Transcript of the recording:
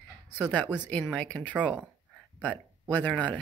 So that was in my control. But whether or not it